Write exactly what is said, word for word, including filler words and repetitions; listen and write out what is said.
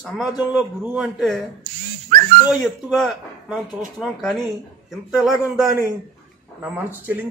సమాజంలో గురువు అంటే ఎంతో ఎత్తుగా మనం చూస్తున్నాం, కానీ ఇంత ఎలాగుందా అని నా మనసు చెల్లించి.